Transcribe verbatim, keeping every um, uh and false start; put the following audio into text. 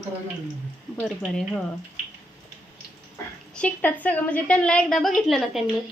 करायला लागलं. बरोबर आहे हो. शिकतात सगळं, म्हणजे त्यांना एकदा बघितलं ना त्यांनी.